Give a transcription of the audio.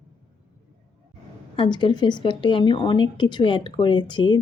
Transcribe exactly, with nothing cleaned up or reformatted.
আজকের ফেস প্যাকটায় আমি অনেক কিছু অ্যাড করেছি।